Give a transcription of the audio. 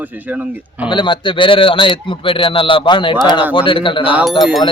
ಶಶಣ್ಣಂಗೆ. ಆಮೇಲೆ ಮತ್ತೆ ಬೇರೆ ಹಣ ಎತ್ ಮುಟ್ಬೇಡ್ರಿ ಅನ್ನಲ್ಲ, ಬಾ ಅಣ್ಣ ಹಿಡ್ಕೊಳ್ಳೋಣ, ಫೋಟೋ ಹಿಡ್ಕೊಳ್ರಣ ಅಂತ.